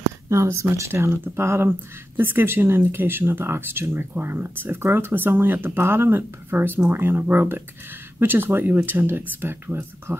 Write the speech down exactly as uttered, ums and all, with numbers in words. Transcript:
Not as much down at the bottom. This gives you an indication of the oxygen requirements. If growth was only at the bottom, it prefers more anaerobic, which is what you would tend to expect with